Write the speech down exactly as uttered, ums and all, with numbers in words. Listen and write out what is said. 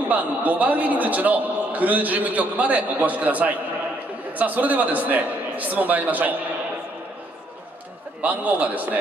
ばんごばん入り口のクルー事務局までお越しください。さあ、それではですね、質問参りましょう。番号がですね。